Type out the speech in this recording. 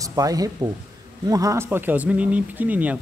Raspar e repor. Um raspa aqui, ó, os menininhos pequenininhos.